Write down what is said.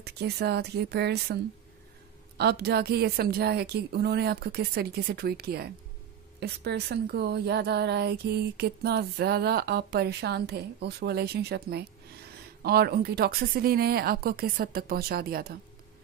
के साथ ये पर्सन अब जाके ये समझा है कि उन्होंने आपको किस तरीके से ट्रीट किया है। इस पर्सन को याद आ रहा है कि कितना ज़्यादा आप परेशान थे उस रिलेशनशिप में और उनकी टॉक्सिसिटी ने आपको किस हद तक पहुंचा दिया था।